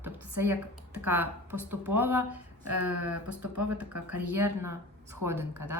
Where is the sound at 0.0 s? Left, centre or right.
Centre.